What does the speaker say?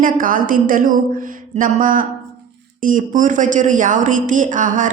ಕಾಲದಿಂದಲೂ ನಮ್ಮ ಈ ಪೂರ್ವಜರು ಯಾವ ರೀತಿ ಆಹಾರ.